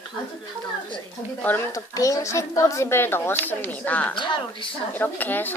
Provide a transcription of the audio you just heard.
아주 편하고 거기다가 얼음 토핑 3꼬집을 넣었습니다. 칼 어딨어? 이렇게.